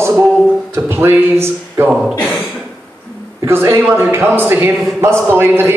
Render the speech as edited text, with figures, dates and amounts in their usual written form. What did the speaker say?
Impossible to please God, because anyone who comes to him must believe that he